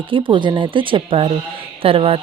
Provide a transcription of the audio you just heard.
పూజనైతే చెప్పారు. తర్వాత.